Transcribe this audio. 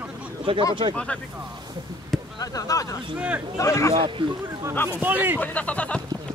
Poczekaj, poczekaj. Ja pierdolę.